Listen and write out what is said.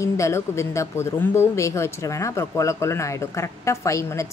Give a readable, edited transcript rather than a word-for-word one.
இந்த அளவுக்கு வெந்தால் போதும். ரொம்பவும் வேக வச்சிட வேணாம், அப்புறம் கொல கொலன்னு ஆகிடும். கரெக்டாக 5 மினிட்ஸ்.